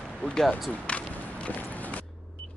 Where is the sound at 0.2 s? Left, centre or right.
Left.